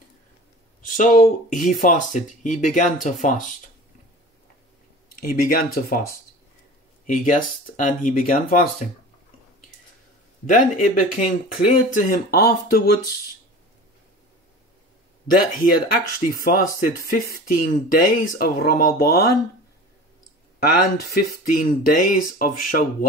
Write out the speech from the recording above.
So he fasted. He began to fast. He began to fast. He guessed and he began fasting. Then it became clear to him afterwards that he had actually fasted 15 days of Ramadan and 15 days of Shawwal.